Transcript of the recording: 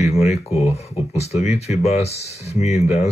Bom rekel, o postavitvi baz, mi dejansko.